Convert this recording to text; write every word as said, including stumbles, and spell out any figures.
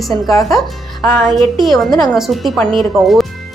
ரீசனுக்காக எட்டியை வந்து நாங்கள் சுற்றி பண்ணியிருக்கோம்.